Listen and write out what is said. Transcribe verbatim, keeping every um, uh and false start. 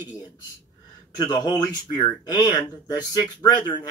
Obedience to the Holy Spirit, and that six brethren.